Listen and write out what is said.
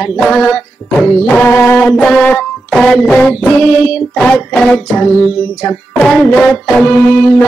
Tillana தனதீம் தக ஜம் ஜம் தன தம்.